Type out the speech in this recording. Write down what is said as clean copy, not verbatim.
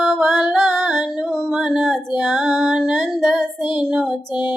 વાલા હનુમાન, આજે આનંદ શેનો છે?